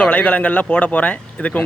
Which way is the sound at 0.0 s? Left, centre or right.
Left.